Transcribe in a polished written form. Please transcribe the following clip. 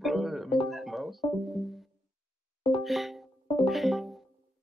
Bro, I mean his mouse.